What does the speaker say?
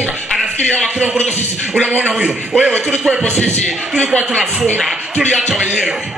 Anafikiri hawa kiroho kuliko sisi. Unamwona huyo? Wewe tulikuwepo sisi, tulikuwa tunafunga, tuliacha wenyewe.